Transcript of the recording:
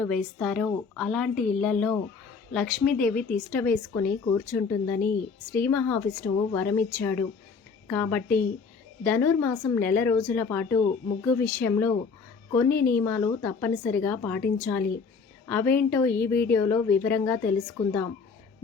వేస్తారో అలాంటి ఇళ్లలో లక్ష్మీదేవి తిష్ట వేసుకుని కూర్చుంటుందని శ్రీ మహావిష్ణువు వరమిచ్చాడు. కాబట్టి ధనుర్మాసం నెల రోజుల పాటు ముగ్గు విషయంలో కొన్ని నియమాలు తప్పనిసరిగా పాటించాలి. అవేంటో ఈ వీడియోలో వివరంగా తెలుసుకుందాం.